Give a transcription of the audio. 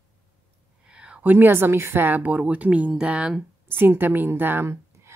Hogy mi az, ami felborult, minden, szinte minden.